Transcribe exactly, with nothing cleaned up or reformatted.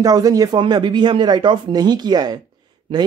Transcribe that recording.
Thousand ये firm में अभी भी है, हमने राइट ऑफ नहीं किया है, नहीं।